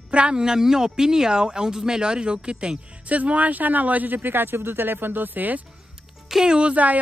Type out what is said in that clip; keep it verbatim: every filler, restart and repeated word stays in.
Pra mim, na minha opinião, é um dos melhores jogos que tem. Vocês vão achar na loja de aplicativo do telefone de vocês. Quem usa